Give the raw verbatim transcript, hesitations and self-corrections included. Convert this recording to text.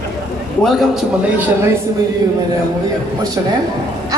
Welcome to Malaysia. Nice to meet you, madam. What's your name?